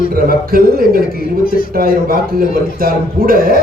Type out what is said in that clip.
மக்கள் எங்களுக்கு 28,000 வாக்குகள் அளித்தாலும் கூட.